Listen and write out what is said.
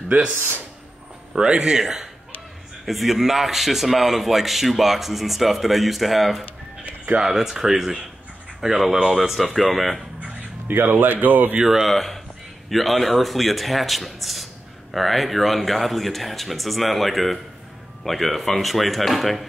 This right here is the obnoxious amount of like shoe boxes and stuff that I used to have. God, that's crazy. I gotta let all that stuff go, man. You gotta let go of your unearthly attachments. All right, your ungodly attachments. Isn't that like a feng shui type of thing?